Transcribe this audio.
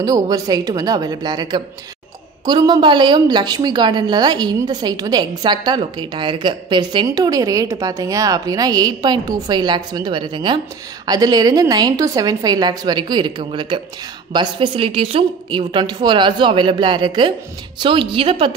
வந்து ஒவ்வொரு சைட்டும் வந்து அவைலபிளாக இருக்குது. குரும்பபாளையம் லக்ஷ்மி கார்டனில் தான் இந்த சைட் வந்து எக்ஸாக்டாக லொக்கேட் ஆகிருக்கு. பெர் சென்ட்டோடைய ரேட்டு பார்த்தீங்க அப்படின்னா 8.25 lakhs வந்து வருதுங்க. அதிலிருந்து 9 to 75 lakhs வரைக்கும் இருக்குது உங்களுக்கு. பஸ் ஃபெசிலிட்டிஸும் 24 ஹவர்ஸும் அவைலபிளாக இருக்குது. ஸோ இதை பற்றி